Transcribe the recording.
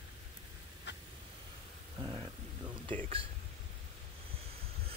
All right, little dicks.